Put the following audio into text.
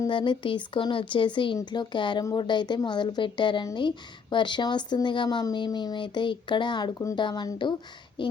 అందరినీ తీసుకొని వచ్చేసి ఇంట్లో క్యారమ్ బోర్డు అయితే మొదలు పెట్టారండి. వర్షం వస్తుందిగా మమ్మీ, మేమైతే ఇక్కడే ఆడుకుంటామంటూ.